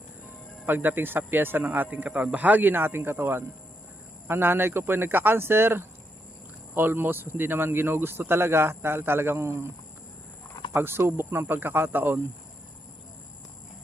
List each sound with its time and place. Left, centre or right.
0.6 s speech: right
10.8 s speech: right